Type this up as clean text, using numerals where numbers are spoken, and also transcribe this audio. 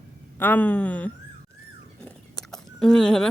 นี่เห็นไหม